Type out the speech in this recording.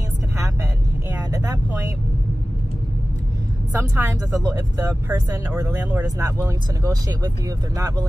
Things can happen. And at that point, sometimes if the person or the landlord is not willing to negotiate with you, if they're not willing